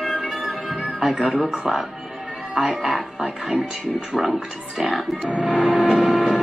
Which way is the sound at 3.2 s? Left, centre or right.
Centre.